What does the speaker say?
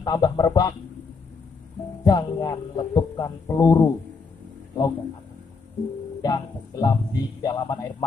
Tambah merebak. Jangan letupkan peluru logam dan tenggelam di kedalaman air.